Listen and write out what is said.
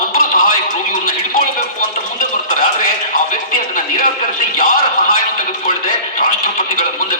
ಒಬ್ಬರು ಸಹಾಯಕರು ಇವ್ರನ್ನ ಹಿಡ್ಕೊಳ್ಬೇಕು ಅಂತ ಮುಂದೆ ಬರ್ತಾರೆ. ಆದ್ರೆ ಆ ವ್ಯಕ್ತಿ ಅದನ್ನ ನಿರಾಕರಿಸಿ ಯಾರ ಸಹಾಯ ತೆಗೆದುಕೊಳ್ಳದೆ ರಾಷ್ಟ್ರಪತಿಗಳ ಮುಂದೆ.